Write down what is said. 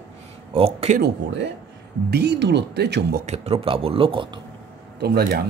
অক্ষের উপরে ডি দূরত্বে চৌম্বক ক্ষেত্র প্রাবল্য কত? তোমরা জানো।